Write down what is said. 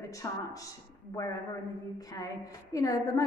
A church wherever in the UK. You know, the